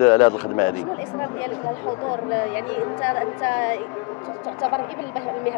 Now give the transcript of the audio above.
على هذه الخدمة هذه. شنو الإصرار ديالك على الحضور؟ يعني انت تعتبر ابن.